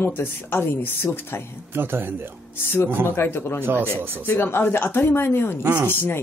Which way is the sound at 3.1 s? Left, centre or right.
Left.